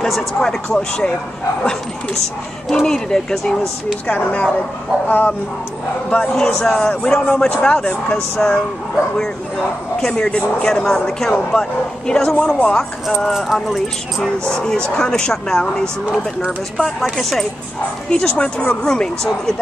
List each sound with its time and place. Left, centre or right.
0.0 s speech: centre
0.4 s speech: centre
2.7 s speech: centre
4.1 s speech: left
6.0 s speech: left
10.0 s speech: centre
13.3 s speech: centre
14.5 s speech: centre
17.2 s speech: centre
18.1 s speech: left